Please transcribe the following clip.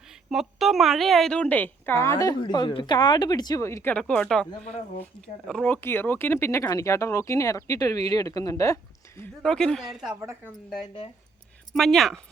മൊത്തം മഴയായതുകൊണ്ടേ കാട് പിടിച്ച് കിടക്കും കേട്ടോ. റോക്കിനെ പിന്നെ കാണിക്കാം കേട്ടോ. റോക്കിനെ ഇറക്കിയിട്ടൊരു വീഡിയോ എടുക്കുന്നുണ്ട്. റോക്കിനെ അവിടെ കണ്ടതിന്റെ മഞ്ഞ.